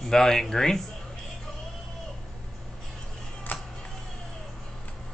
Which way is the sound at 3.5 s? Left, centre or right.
Left.